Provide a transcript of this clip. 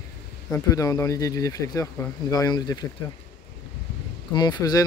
Un peu dans l'idée du déflecteur, quoi, une variante du déflecteur. Comme on faisait